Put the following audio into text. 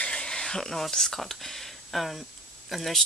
I don't know what it's called. And there's